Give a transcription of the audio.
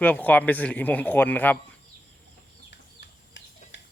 พื่อความเป็นสิริมงคลครับ